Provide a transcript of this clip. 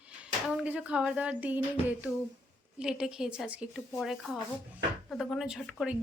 এখন কিছু খাবার দাবার দিইনি, যেহেতু লেটে খেয়েছে, আজকে একটু পরে খাওয়াবো। ততক্ষণে ঝট করে।